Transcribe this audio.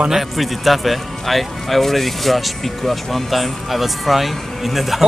Yeah, pretty tough, eh? I already crashed, big crash one time. I was flying in the down.